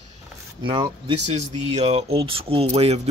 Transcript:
Now, this is the old school way of